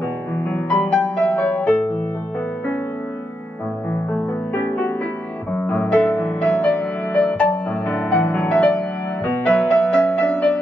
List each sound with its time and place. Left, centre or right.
0.5 s music: left
4.6 s music: left